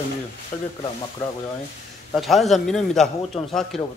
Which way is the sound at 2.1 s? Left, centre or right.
Centre.